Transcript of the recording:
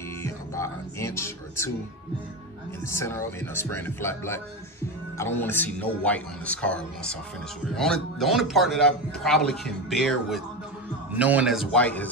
About an inch or two in the center of it, and I'm spraying it flat black. I don't want to see no white on this car once I'm finished with it. The only part that I probably can bear with knowing as white is